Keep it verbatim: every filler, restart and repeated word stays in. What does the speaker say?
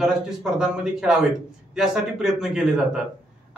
आंतरराष्ट्रीय स्पर्धांमध्ये खेळावेत यासाठी प्रयत्न केले जातात.